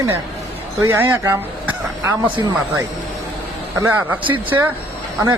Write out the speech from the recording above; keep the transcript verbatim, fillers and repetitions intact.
ને તો એ અહીંયા કામ આ મશીનમાં થાય. એટલે આ રક્ષિત છે અને.